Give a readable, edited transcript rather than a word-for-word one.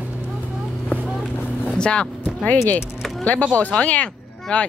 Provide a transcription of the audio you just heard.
Sao? Lấy cái gì? Lấy bubble sỏi ngang. Rồi.